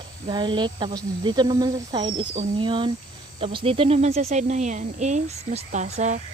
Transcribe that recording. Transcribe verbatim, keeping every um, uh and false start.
Garlic. Tapos dito naman sa side is onion. Tapos dito naman sa side na yan is mustasa.